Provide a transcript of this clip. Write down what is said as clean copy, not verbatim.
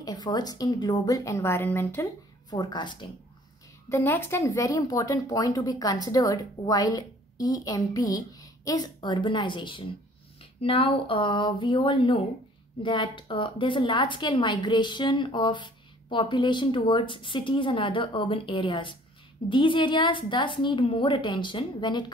Efforts in global environmental forecasting. The next and very important point to be considered while EMP is urbanization. Now, we all know that there's a large-scale migration of population towards cities and other urban areas. These areas thus need more attention when it